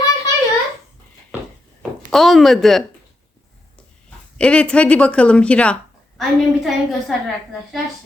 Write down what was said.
Hayır. Olmadı. Evet, hadi bakalım Hira. Annem bir tane gösterdi arkadaşlar.